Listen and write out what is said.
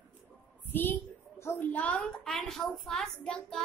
See how long and how fast the car.